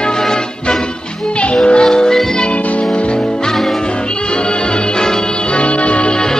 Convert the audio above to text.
Make